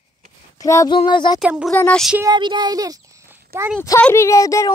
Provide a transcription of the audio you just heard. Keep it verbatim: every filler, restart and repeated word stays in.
Trabzonlar zaten buradan aşağıya binebilir. Yani tabir eder.